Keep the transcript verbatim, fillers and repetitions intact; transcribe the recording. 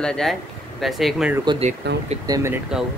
जाए। वैसे एक मिनट रुको, देखता हूँ कितने मिनट का हुआ।